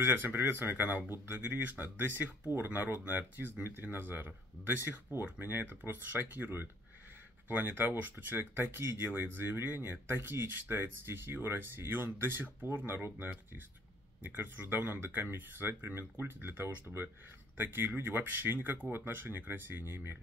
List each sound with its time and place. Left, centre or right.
0.1 s speech: right